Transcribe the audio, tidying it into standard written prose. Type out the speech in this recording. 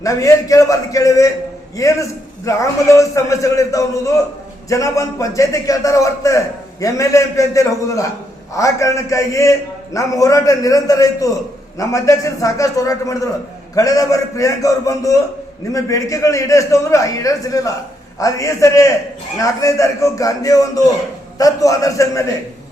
ನಾವೇನು ಕೇಳಬಾರ್ದು ಕೇಳಿವಿ. ಏನು ಗ್ರಾಮದೊಳಗೆ ಸಮಸ್ಯೆಗಳಿರ್ತಾವ ಅನ್ನೋದು ಜನ ಬಂದು ಪಂಚಾಯತಿ ಕೇಳ್ತಾರ ಹೊರತು MLA MP ಅಂತೇಳಿ ಹೋಗುದಿಲ್ಲ. ಆ ಕಾರಣಕ್ಕಾಗಿ ನಮ್ಮ ಹೋರಾಟ ನಿರಂತರ ಇತ್ತು. ನಮ್ಮ ಅಧ್ಯಕ್ಷರು ಸಾಕಷ್ಟು ಹೋರಾಟ ಮಾಡಿದ್ರು. ಕಳೆದ ಬಾರಿ ಪ್ರಿಯಾಂಕಾ ಅವರು ಬಂದು ನಿಮ್ಮ ಬೇಡಿಕೆಗಳನ್ನ ಈಡೇರಿಸ್ತಂದ್ರು, ಈಡೇರಿಸಲಿಲ್ಲ. ಆದ್ರೆ ಈ ಸರಿ 4ನೇ ತಾರೀಕು ಗಾಂಧಿಯ ಒಂದು ತತ್ವ ಆದರ್ಶದ ಮೇಲೆ.